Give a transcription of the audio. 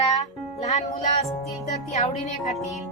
लहान मुलं असतील तर ती आवडीने खातील.